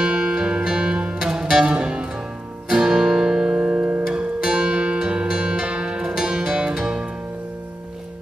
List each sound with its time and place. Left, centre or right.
0.0 s music: centre